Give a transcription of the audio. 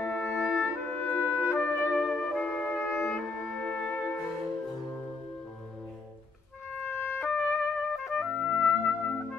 (no speech)